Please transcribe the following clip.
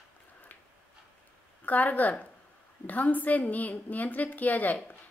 कारगर ढंग से नियंत्रित किया जाए।